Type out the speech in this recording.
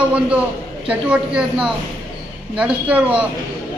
ಒಂದು ಚಟುವಟಿಕೆಯನ್ನು ನಡೆಸ್ತಾ ಇರುವ.